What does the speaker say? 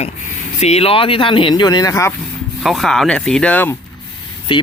สีล้อที่ท่านเห็นอยู่นี่นะครับขาวๆเนี่ยสีเดิม สี